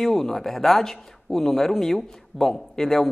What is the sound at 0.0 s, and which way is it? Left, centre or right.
Speech, centre.